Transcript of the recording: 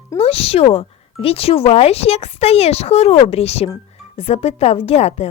Ну що, відчуваєш, як стаєш хоробрішим? Запитав дятел.